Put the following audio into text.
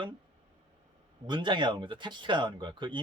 문장이 나오는 거죠. 텍스트가 나오는 거야. 그.